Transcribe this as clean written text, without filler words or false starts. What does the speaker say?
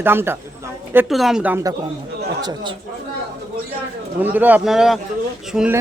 দামটা একটু দামটা কম হবে। আচ্ছা আচ্ছা বন্ধুরা, আপনারা শুনলেন।